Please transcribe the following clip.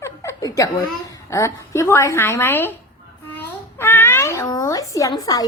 จับมือเออพี่พลอยหายไหม หายโอ้ยเสียงใส